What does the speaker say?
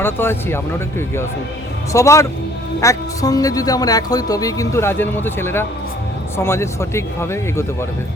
আমরা তো আছি, আপনারা একটু এগিয়ে আসুন। সবার একসঙ্গে যদি আমরা এক হই তবেই কিন্তু রাজের মতো ছেলেরা সমাজে সঠিকভাবে এগোতে পারবে।